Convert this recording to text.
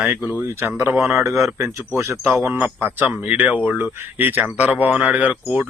నాయకులు, ఈ చంద్రబాబు నాయుడు గారు పెంచి పోషిస్తా ఉన్న పచ్చ మీడియా వాళ్ళు, ఈ చంద్రబాబు నాయుడు గారు కోట్లు.